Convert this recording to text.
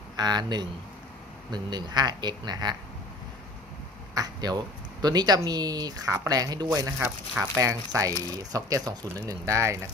R1 115X นะฮะ อ่ะเดี๋ยวตัวนี้จะมีขาแปลงให้ด้วยนะครับ ขาแปลงใส่ซ็อกเก็ต2011 ได้นะ